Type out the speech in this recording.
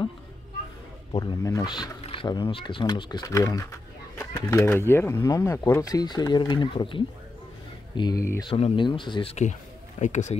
Por lo menos sabemos que son los que estuvieron el día de ayer. No me acuerdo si ayer vine por aquí y son los mismos, así es que hay que seguir.